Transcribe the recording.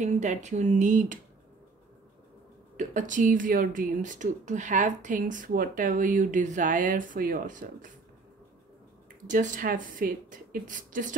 That you need to achieve your dreams, to have things whatever you desire for yourself. Just have faith. It's just